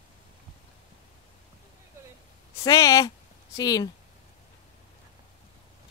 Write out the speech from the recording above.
See siin.